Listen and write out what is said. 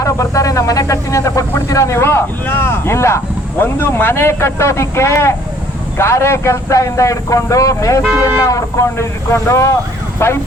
ಯಾರೋ ಬರ್ತಾರೆ, ನಮ್ಮ ಮನೆ ಕಟ್ತೀನಿ ಅಂತ ಕೊಟ್ಬಿಡ್ತೀರಾ ನೀವು? ಇಲ್ಲ. ಒಂದು ಮನೆ ಕಟ್ಟೋದಿಕ್ಕೆ ಗಾರೆ ಕೆಲಸ ಇಂದ ಹಿಡ್ಕೊಂಡು, ಮೇಸ್ತ್ರಿಯನ್ನ ಹಿಡ್ಕೊಂಡು ಪೈಪ್.